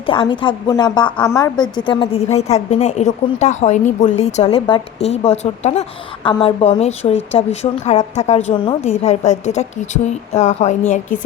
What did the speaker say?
আমি থাকবো না বা আমার বার্থডেতে আমার দিদিভাই থাকবে না, এরকমটা হয়নি বললেই চলে। বাট এই বছরটা না আমার বমের শরীরটা ভীষণ খারাপ থাকার জন্য দিদিভাইয়ের বার্থডেটা কিছুই হয়নি আর কি।